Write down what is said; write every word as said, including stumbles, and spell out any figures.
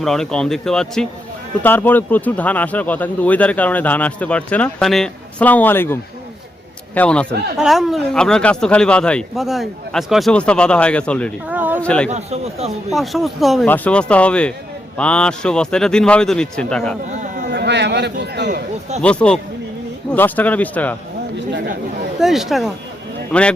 আমরা অনেক কম দেখতে পাচ্ছি। তো তারপরে প্রচুর ধান আসার কথা, কিন্তু ওয়েদারের কারণে ধান আসতে পারছে না। এখানে আসসালামু আলাইকুম, কেমন আছেন? আলহামদুলিল্লাহ। আপনার কাজ তো খালি বাধাই। বাধাই। আজ কয়শো বস্তা বাধা হয়ে গেছে অলরেডি সেলাই? পাঁচশো বস্তা হবে। পাঁচশো বস্তা হবে, পাঁচশো বস্তা। এটা দিন ভাবে তো নিচ্ছেন টাকা? বস ও দশ টাকা না বিশ টাকা? তেইশ টাকা। মানে।